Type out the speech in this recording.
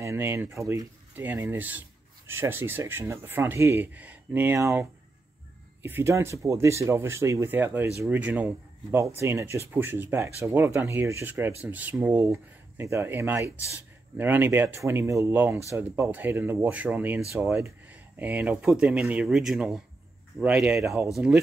And then probably down in this chassis section at the front here. Now, if you don't support this, it obviously, without those original bolts in, it just pushes back. So what I've done here is just grab some small, I think they're M8s, and they're only about 20 mil long, so the bolt head and the washer on the inside, and I'll put them in the original radiator holes. And